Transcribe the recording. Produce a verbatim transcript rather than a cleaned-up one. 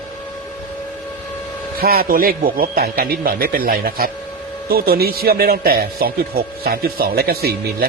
ค่าตัวเลขบวกลบต่างกันนิดหน่อยไม่เป็นไรนะครับ ตู้ตัวนี้เชื่อมได้ตั้งแต่ สองจุดหก สามจุดสอง และก็ สี่ มิลและ